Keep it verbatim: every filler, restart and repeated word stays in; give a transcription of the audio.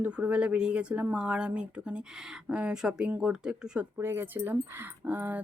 দুপুরবেলা বেরিয়ে গেছিলাম মা আর আমি একটুখানি শপিং করতে, একটু সোদপুরে গেছিলাম।